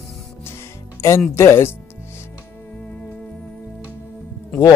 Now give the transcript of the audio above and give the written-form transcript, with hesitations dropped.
And this